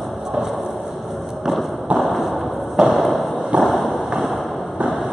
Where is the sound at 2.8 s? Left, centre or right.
Right.